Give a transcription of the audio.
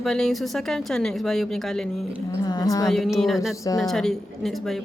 Paling susah kan macam Next Bio punya colour ni. Next Bio ni nak cari Next Bio.